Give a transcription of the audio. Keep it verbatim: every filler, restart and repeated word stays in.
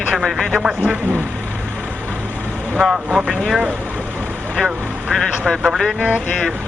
Ограниченной видимости на глубине, где приличное давление и.